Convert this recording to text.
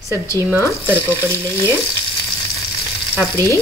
સબ્જીમાં તડકો કરી લઈએ. આપણી.